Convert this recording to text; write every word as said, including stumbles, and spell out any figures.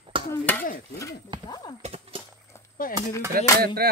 Sirve, sirve. ¿Verdad? Pues yo digo que tres, tres, tres.